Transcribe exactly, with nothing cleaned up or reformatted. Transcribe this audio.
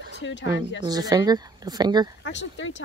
Two times yesterday. Is a finger? A finger? Actually, three times.